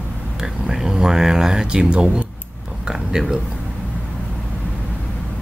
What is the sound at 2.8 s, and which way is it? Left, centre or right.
Speech, centre.